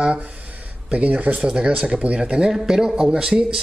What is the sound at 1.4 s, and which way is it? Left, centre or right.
Speech, centre.